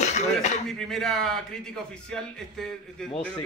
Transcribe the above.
Yo voy a hacer mi primera crítica oficial de lo que